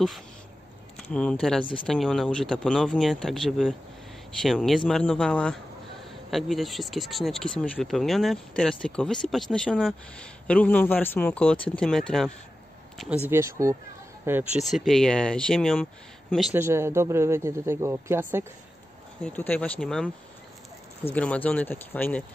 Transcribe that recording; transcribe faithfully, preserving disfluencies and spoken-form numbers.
Teraz zostanie ona użyta ponownie, tak żeby się nie zmarnowała. Jak widać, wszystkie skrzyneczki są już wypełnione. Teraz tylko wysypać nasiona równą warstwą około centymetra. Z wierzchu przysypię je ziemią. Myślę, że dobry będzie do tego piasek, który tutaj właśnie mam zgromadzony, taki fajny.